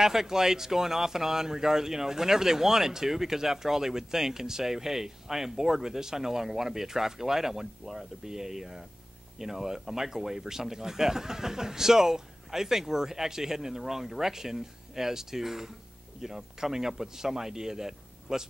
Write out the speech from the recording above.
Traffic lights going off and on regardless, whenever they wanted to, because after all they would think and say, hey, I am bored with this. I no longer want to be a traffic light. I would rather be a microwave or something like that. So I think we're actually heading in the wrong direction as to, coming up with some idea that let's